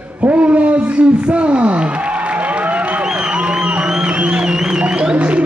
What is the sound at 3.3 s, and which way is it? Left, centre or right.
Music, right.